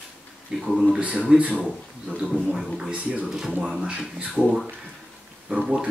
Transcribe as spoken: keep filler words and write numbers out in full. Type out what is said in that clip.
І коли ми досягли цього за допомогою О Б С Є, за допомогою наших військових, роботи.